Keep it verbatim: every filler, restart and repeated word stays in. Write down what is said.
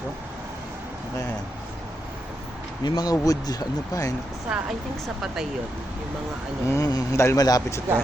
Ayan. May mga wood, ano pa eh. Sa, I think sa patay yun. Yung mga ano. Mm, dahil malapit sa